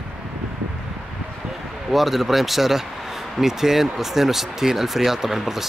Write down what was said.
وارد البريم سعره 262 ألف ريال، طبعا برضه.